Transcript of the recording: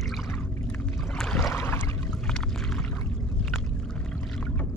(no speech)